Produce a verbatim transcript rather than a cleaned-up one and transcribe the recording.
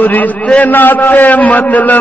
रिश्ते नाते मतलब।